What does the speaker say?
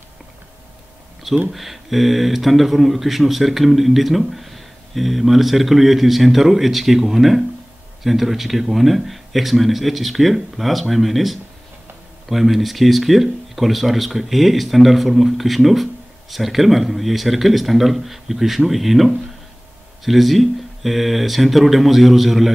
So standard form of equation of circle እንዴት ነው ማለት circle ኡ የት center ኡ hk ከሆነ x minus h square plus y minus k square equals r square። ይሄ standard form of equation of circle ማለት ነው። የ circle standard equation ኑ ይሄ ነው። ስለዚህ center ኡ ደግሞ 0 0 ላይ።